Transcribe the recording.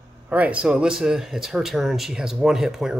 All right, so Alyssa, it's her turn. She has 1 hit point.